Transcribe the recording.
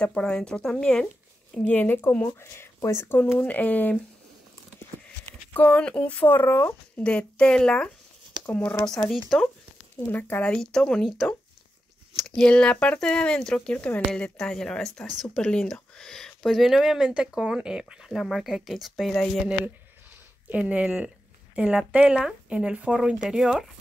Por adentro también viene como pues con un forro de tela como rosadito, un acaradito bonito. Y en la parte de adentro quiero que vean el detalle, la verdad está súper lindo. Pues viene obviamente con bueno, la marca de Kate Spade ahí en la tela, en el forro interior.